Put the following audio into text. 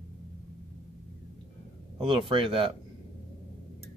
A little afraid of that.